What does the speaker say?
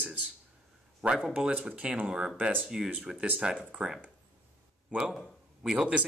Rifle bullets with cannelure are best used with this type of crimp. Well, we hope this